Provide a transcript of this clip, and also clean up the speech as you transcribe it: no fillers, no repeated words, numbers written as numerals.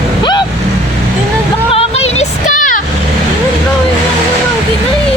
Hmm? Nakakainis ka! Dinadrawing lang naman kita.